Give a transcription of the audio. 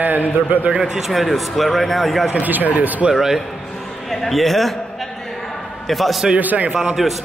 And they're going to teach me how to do a split right now. You guys can teach me how to do a split, right? Yeah? So you're saying if I don't do a